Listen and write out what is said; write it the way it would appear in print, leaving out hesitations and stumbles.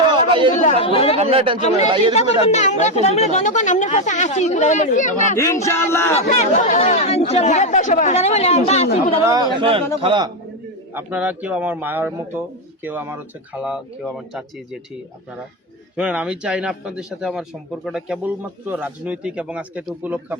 ভাই এরকম থাকবো, আমরা টেনশন নাই ভাই, এরকমই থাকবো। আমরা জনগণ আপনার কাছে আছি। ইনশাআল্লাহ। আমরা আছি। শোনেন, খালা, আপনারা কেউ আমার মায়ের মতো, কেউ আমার হচ্ছে খালা, কেউ আমার চাচি জেঠি। আপনারা শোনেন, আমি চাই না আপনাদের সাথে আমার সম্পর্কটা কেবলমাত্র রাজনৈতিক এবং আজকে একটা উপলক্ষ।